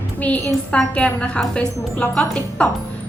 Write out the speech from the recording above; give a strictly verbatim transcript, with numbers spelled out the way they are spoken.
มี Instagram นะคะ Facebook แล้วก็ TikTok.